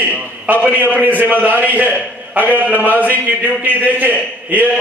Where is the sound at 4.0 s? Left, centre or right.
Right.